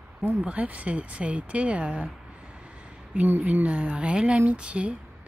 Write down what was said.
Bon, bref, ça a été une réelle amitié.